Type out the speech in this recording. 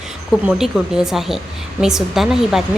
खूप मोठी good news आहे. मी सुद्धा ना ही बातमी.